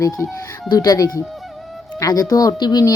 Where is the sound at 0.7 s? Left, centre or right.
Left.